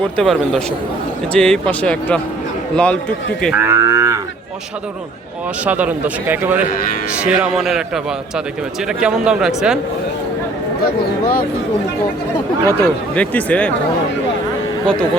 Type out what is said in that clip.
করতে পারবেন দর্শক। এই যে এই পাশে একটা লাল টুকটুকে অসাধারণ অসাধারণ দর্শক, একেবারে সেরা মানের একটা বাচ্চা দেখতে পাচ্ছি। এটা কেমন দাম রাখছেন? কত দেখতেছেন? কত?